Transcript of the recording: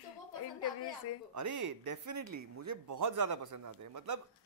Interview से। अरे definitely मुझे बहुत ज़्यादा पसंद आते हैं, मतलब।